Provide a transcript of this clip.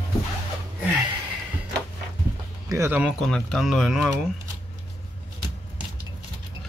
Ya estamos conectando de nuevo.